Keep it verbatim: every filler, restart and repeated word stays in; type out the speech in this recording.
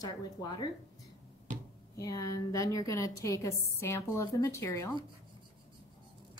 Start with water, and then you're gonna take a sample of the material.